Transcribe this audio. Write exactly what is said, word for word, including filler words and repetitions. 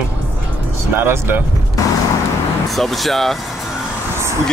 It's not us though. What's up with y'all? We